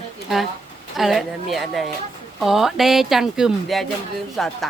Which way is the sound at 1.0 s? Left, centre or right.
Centre.